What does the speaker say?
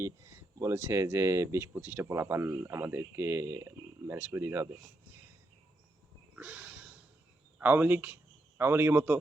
বলেছে যে 20-25টা পোলাপান আমাদেরকে ম্যানেজ করে দিতে হবে। আওয়ামী লীগের মতো।